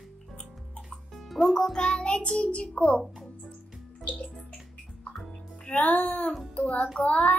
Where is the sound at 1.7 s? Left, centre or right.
Left.